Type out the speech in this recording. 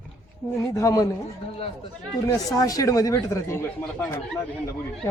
आणि धामण आहे. पूर्ण सहा शेडमध्ये भेटत राहते.